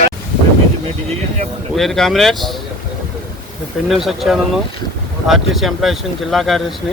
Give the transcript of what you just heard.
Dear comrades, Pendem Satyanandam, RTC employees జిల్లా కార్యదర్శిని.